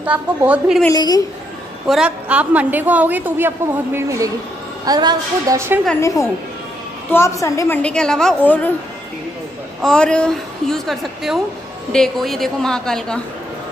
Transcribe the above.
तो आपको बहुत भीड़ मिलेगी। और आप मंडे को आओगे तो भी आपको बहुत भीड़ मिलेगी। अगर आपको दर्शन करने हो तो आप संडे मंडे के अलावा और यूज़ कर सकते हो डे को। ये देखो महाकाल का।